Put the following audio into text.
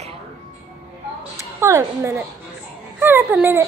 Hold up a minute. Hold up a minute.